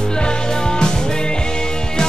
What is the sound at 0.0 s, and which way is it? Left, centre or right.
Music, left.